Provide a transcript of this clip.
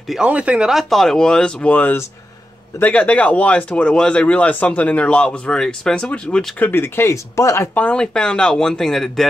The only thing that I thought it was they got wise to what it was. They realized something in their lot was very expensive, which could be the case. But I finally found out one thing that it